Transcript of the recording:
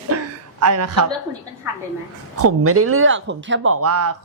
ไอ้นะครับ เราเลือกคนนี้เป็นคันเลยไหม ผมไม่ได้เลือก ผมแค่บอกว่า